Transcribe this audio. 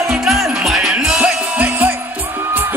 กัน ไม่รู้ เฮ้ยเฮ้ยเฮ้ย